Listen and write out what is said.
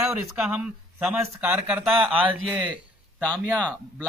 और इसका हम समस्त कार्यकर्ता आज ये तामिया।